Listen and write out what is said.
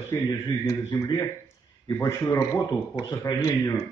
Спасение жизни на Земле и большую работу по сохранению.